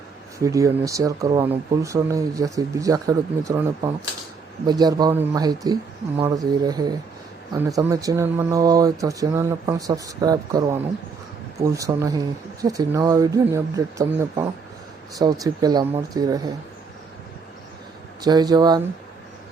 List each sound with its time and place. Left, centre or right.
0.3 s speech: centre
18.2 s speech: centre